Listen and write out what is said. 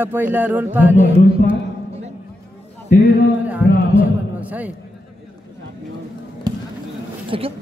पहिला रोल्पाले 13 बराबर। भन्नुभएको छ है।